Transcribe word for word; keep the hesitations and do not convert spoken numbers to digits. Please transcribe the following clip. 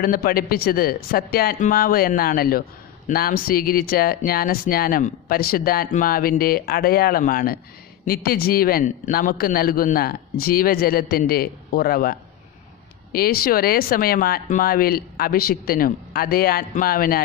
അവിടുന്ന് പഠിപ്പിച്ചത് സത്യാത്മാവ് എന്നാണല്ലോ. നാം സ്വീകരിച്ച ജ്ഞാനസ്നാനം പരിശുദ്ധാത്മാവിന്റെ അടയാളമാണ്. നിത്യജീവൻ നമുക്ക് നൽകുന്ന ജീവജലത്തിന്റെ ഉറവ. യേശു ഒരേ സമയം ആത്മാവിൽ അഭിഷിക്തനും അതേ ആത്മാവിനാൽ.